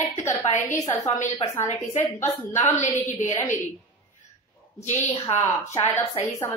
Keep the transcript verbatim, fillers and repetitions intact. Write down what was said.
कर पाएंगे इस alpha male personality से, बस नाम लेने की देर है मेरी। जी हाँ, शायद आप सही समझ।